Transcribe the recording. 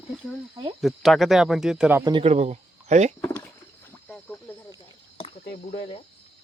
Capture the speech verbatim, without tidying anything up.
ते टाकत आहे आपण ते, तर आपण इकडे बघू. आहे. ते बुडायला.